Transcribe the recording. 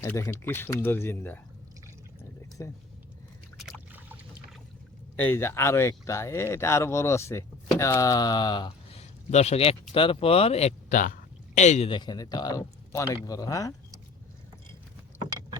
এই দেখেন কি সুন্দর জিন্দা, এই দেখছেন? এই যে আরো একটা, এটা আরো বড় আছে। দর্শক, একটার পর একটা। এই যে দেখেন, এটা আরো অনেক বড়। হ্যাঁ।